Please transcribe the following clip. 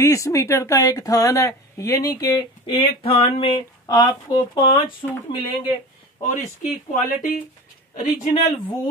20 metre का एक थान है, यानी कि एक थान में आपको 5 सूट मिलेंगे और इसकी क्वालिटी ओरिजिनल।